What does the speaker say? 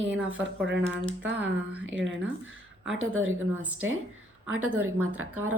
ಏನು ಆಫರ್ ಕೊಡೋಣ ಅಂತ ಹೇಳೋಣ. ಆಟೋದವ್ರಿಗೂ ಅಷ್ಟೇ, ಆಟೋದವ್ರಿಗೆ ಮಾತ್ರ. ಕಾರ್.